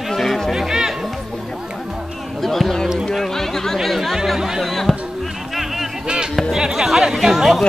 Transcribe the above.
Sí, sí, sí.